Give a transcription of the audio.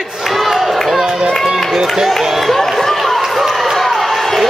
Pull out of that thing, get a takedown.